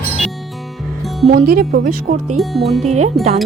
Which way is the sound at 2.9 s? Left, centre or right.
Right.